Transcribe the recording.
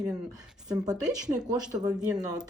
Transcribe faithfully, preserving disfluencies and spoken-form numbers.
Він симпатичний, коштував він.